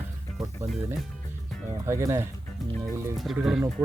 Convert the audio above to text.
ಕೊಟ್ಟು ಬಂದಿದ್ದೀನಿ. ಹಾಗೆಯೇ ಇಲ್ಲಿ ಗಿಡಗಳನ್ನು ಕೂಡ.